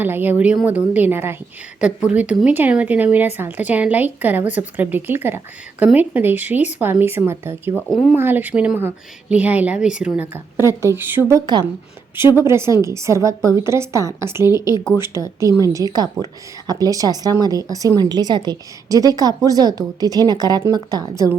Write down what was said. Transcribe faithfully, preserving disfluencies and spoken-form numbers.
या व्हिडिओमधून देणार आहे. तत्पूर्वी तुम्ही चॅनलवरती नवीन असाल तर चॅनल लाईक करा व सबस्क्राईब देखील करा. कमेंटमध्ये श्री स्वामी समर्थ किंवा ओम महालक्ष्मी नमः लिहायला विसरू नका. प्रत्येक शुभ काम, शुभ प्रसंगी सर्वात पवित्र स्थान असलेली एक गोष्ट ती म्हणजे कापूर. आपल्या शास्त्रामध्ये असे म्हटले जाते, जिथे कापूर जळतो तिथे नकारात्मकता जळून.